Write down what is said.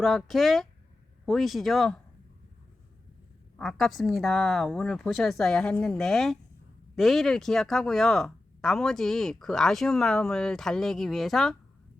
노랗게 보이시죠? 아깝습니다. 오늘 보셨어야 했는데 내일을 기약하고요. 나머지 그 아쉬운 마음을 달래기 위해서.